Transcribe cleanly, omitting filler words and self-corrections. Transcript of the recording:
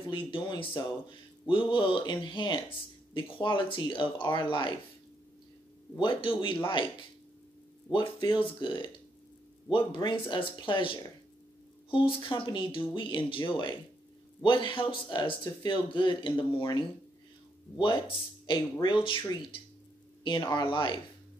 Doing so, we will enhance the quality of our life. What do we like? What feels good? What brings us pleasure? Whose company do we enjoy? What helps us to feel good in the morning? What's a real treat in our life?